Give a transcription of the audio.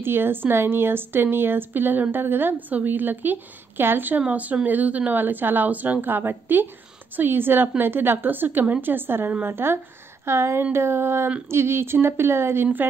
Years, 9 years, 10 years పిల్లలు ఉంటారు కదా, సో వీళ్ళకి కాల్షియం అవసరం, ఎదుగుతున్న వాళ్ళకి చాలా అవసరం కాబట్టి సో ఈ సిరప్ని అయితే డాక్టర్స్ రికమెండ్ చేస్తారనమాట. అండ్ ఇది చిన్నపిల్లలు అయితే ఇన్ఫాంట్.